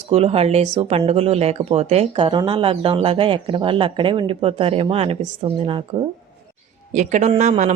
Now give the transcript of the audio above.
School holidays, పండుగలు లేకపోతే corona lockdown లాగా ఎక్కడ వాళ్ళు అక్కడే ఉండిపోతారేమో అనిపిస్తుంది నాకు. ఎక్కడున్నా మన.